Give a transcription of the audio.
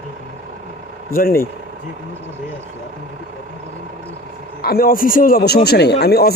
জানি নেই। আমি অফিসেও যাবো, সমস্যা নেই। আমি।